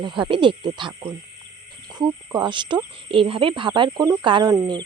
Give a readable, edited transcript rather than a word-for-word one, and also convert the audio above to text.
ভালোভাবে দেখতে থাকুন। খুব কষ্ট এভাবে ভাবার কোনো কারণ নেই।